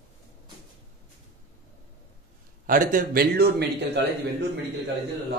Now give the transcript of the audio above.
அடுத்து Vellur medical college. Vellore medical காலேஜில்.